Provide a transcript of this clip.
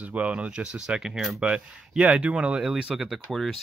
As well in just a second here. But yeah, I do want to at least look at the quarters.